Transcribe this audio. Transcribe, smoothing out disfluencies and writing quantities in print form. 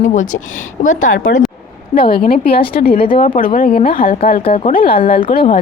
বলছি। এবার তারপরে দেখো এখানে পেঁয়াজটা ঢেলে দেওয়ার পরে এখানে হালকা হালকা করে লাল লাল করে।